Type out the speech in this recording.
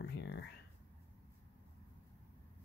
From here.